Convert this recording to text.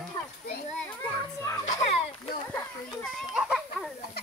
No, perché lo so.